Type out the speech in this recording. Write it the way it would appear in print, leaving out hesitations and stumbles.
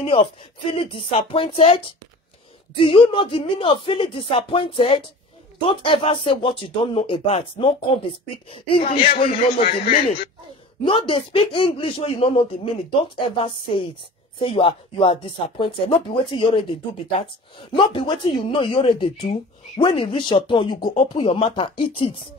Meaning of feeling disappointed? Do you know the meaning of feeling disappointed? Don't ever say what you don't know about. No come dey speak English when you don't know the meaning. No dey speak English when you don't know the meaning. Don't ever say it. Say you are disappointed. Not be wetin you already do be that. Not be wetin you know you already do. When e reach your turn, you go open your mouth and eat it.